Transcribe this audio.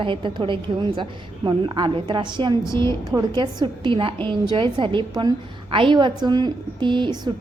आहे, तर थोडे घेऊन जा म्हणून आलो. तर अशी आमची थोडक्यात सुट्टी ना एन्जॉय झाली, पण आई वाचून ती सुट्टी.